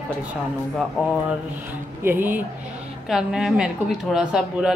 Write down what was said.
परेशान होगा। और यही करना है, मेरे को भी थोड़ा सा बुरा।